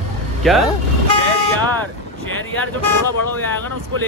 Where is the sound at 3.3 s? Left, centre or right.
Centre.